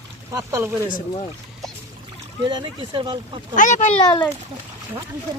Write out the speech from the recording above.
পাতল পড়ে কে জানে কিসের বাল পাতল। আরে পাইলা।